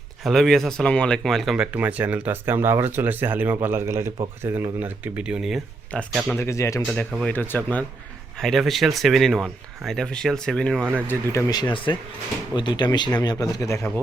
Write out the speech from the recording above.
Hello viewers, আসসালামু আলাইকুম, welcome back to my channel. তো আজকে আমরা আবারও চলে এসেছি হালিমা পার্লার গ্যালারির পক্ষ থেকে নতুন আরেকটি ভিডিও নিয়ে। তো আজকে আপনাদেরকে যে আইটেমটা দেখাবো, এটা হচ্ছে আপনার Hydra facial 7 in 1। Hydra facial 7 in 1-এর যে দুইটা মেশিন আছে, ওই দুইটা মেশিন আমি আপনাদেরকে দেখাবো।